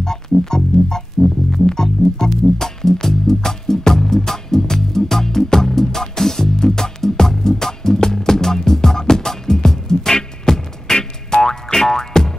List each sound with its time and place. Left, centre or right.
0.0 s music: centre